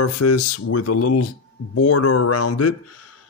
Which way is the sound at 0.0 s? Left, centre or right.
Left.